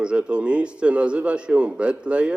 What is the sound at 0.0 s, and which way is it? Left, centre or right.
A man's voice, right.